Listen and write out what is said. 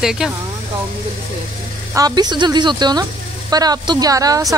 क्या? हाँ, गाँव में जल्दी सो जाते हैं। आप भी जल्दी सोते हो ना? पर आप तो 11।